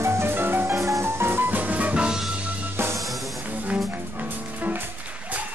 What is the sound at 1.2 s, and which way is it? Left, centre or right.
Music, right.